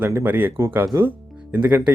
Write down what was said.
అండి, మరీ ఎక్కువ కాదు. ఎందుకంటే